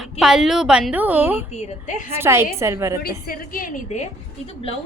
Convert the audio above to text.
ಪಲ್ಲು ಬಂದು ಈ ರೀತಿ ಇರುತ್ತೆ. ಹಾಗೆ ಸ್ಟ್ರೈಪ್ಸ್ ಅಲ್ಲಿ ಬರುತ್ತೆ. ನೋಡಿ, ಸೆರ್ಗೆ ಏನಿದೆ, ಇದು ಬ್ಲೌಸ್.